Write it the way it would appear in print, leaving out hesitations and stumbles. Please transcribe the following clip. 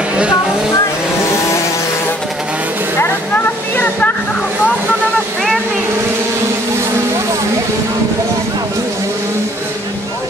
Er is nummer 84, gevolgd door nummer 14.